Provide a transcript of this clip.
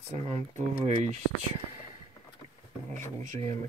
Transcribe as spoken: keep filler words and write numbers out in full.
Chce nam tu wyjść. Może użyjemy.